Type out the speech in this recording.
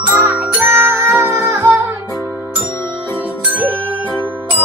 (no speech)